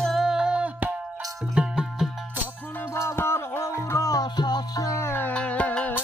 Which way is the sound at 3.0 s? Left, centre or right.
Left.